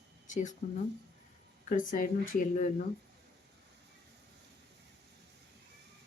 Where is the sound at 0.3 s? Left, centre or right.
Left.